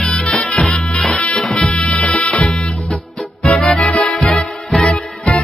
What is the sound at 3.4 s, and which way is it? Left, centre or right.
Music, centre.